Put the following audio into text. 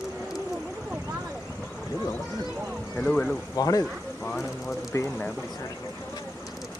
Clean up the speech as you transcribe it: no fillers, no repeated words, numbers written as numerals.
Hello hello. වාහනේද? වාහනේ මොකද්ද පේන්නේ නෑ බං ඉස්සරහට.